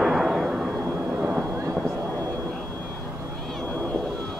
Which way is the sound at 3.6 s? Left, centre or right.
Centre.